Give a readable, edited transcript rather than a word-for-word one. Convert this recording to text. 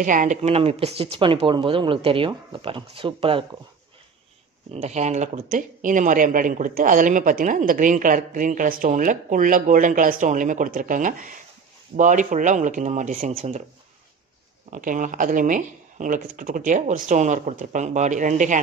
ஹேண்டுக்குமே நம்ம இப்படி ஸ்டிச் பண்ணி போடும்போது உங்களுக்கு தெரியும். இங்கே பாருங்கள், சூப்பராக இருக்கும். இந்த ஹேண்டில் கொடுத்து இந்த மாதிரி எம்ப்ராய்டிங் கொடுத்து அதுலேயுமே பார்த்தீங்கன்னா இந்த க்ரீன் கலர் ஸ்டோனில் குள்ளே கோல்டன் கலர் ஸ்டோன்லேயுமே கொடுத்துருக்காங்க. பாடி ஃபுல்லாக உங்களுக்கு இந்த மாதிரி டிசைன்ஸ் வந்துடும். ஓகேங்களா? அதுலேயுமே உங்களுக்கு குட்டி குட்டியாக ஒரு ஸ்டோன் ஒர்க் கொடுத்துருப்பாங்க. பாடி ரெண்டு ஹேண்ட்.